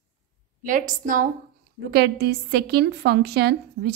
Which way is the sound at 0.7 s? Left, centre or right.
Right.